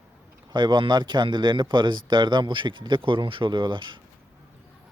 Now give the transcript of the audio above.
Hayvanlar kendilerini parazitlerden bu şekilde korumuş oluyorlar.